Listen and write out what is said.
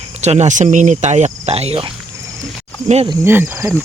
So, nasa mini tayak tayo. Meron yan.